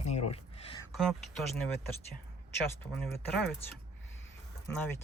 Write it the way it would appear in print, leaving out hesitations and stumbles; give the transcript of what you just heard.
Руль. Кнопки теж не витерті. Часто вони витираються. Навіть.